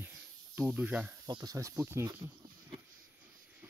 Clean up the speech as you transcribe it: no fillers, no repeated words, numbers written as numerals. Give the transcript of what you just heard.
Tudo já. Falta só esse pouquinho aqui.